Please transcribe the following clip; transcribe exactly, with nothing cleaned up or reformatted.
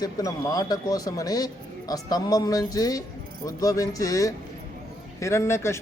చెప్పిన మాట కోసమని ఆ స్తంభం నుంచి ఉద్భవించి హిరణ్యకశిపుడు.